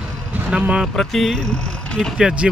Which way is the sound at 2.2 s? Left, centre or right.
Centre.